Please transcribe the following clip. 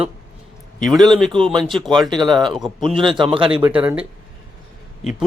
ఈ వీడియోలో మీకు మంచి క్వాలిటీ గల ఒక పుంజునైతే అమ్మకానికి పెట్టారండి. ఈ